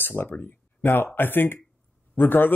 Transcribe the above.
Celebrity. Now, I think regardless